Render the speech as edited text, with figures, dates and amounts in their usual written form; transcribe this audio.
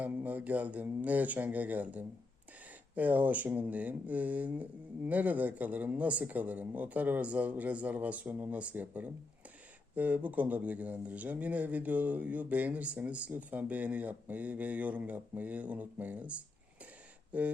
Geldim, Nha Trang'a geldim veya Ho Chi Minh'deyim. Nerede kalırım, nasıl kalırım, otel rezervasyonunu nasıl yaparım? Bu konuda bilgilendireceğim. Yine videoyu beğenirseniz lütfen beğeni yapmayı ve yorum yapmayı unutmayınız.